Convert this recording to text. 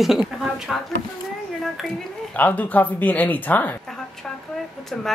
A hot chocolate from there? You're not craving it? I'll do Coffee Bean anytime. A hot chocolate? What's a